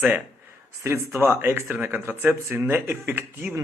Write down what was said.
Средства экстренной контрацепции неэффективны.